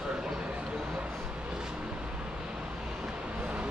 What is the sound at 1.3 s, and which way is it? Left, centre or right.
Vehicle, right.